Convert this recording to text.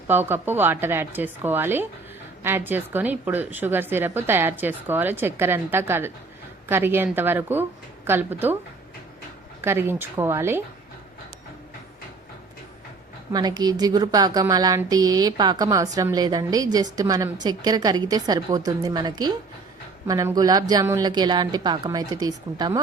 పావు cup water add చేసుకోవాలి. Add చేసుకొని ఇప్పుడు షుగర్ సిరప్ తయారు చేసుకోవాలి. చక్కెర అంతా కరిగేంత వరకు కలుపుతూ కరిగించుకోవాలి. మనకి జిగురు పాకం అలాంటి ఏ పాకం అవసరం లేదండి. జస్ట్ మనం చక్కెర కరిగితే సరిపోతుంది మనకి. మనం గులాబ్ జామున్లకి ఎలాంటి పాకం అయితే తీసుకుంటామో.